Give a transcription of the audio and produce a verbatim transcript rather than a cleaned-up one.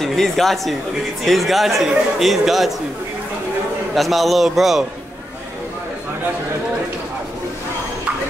He's got you. He's got you. He's got you. That's my little bro.